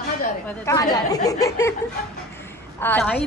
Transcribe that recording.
कहाँ जा रहे हैं? आज।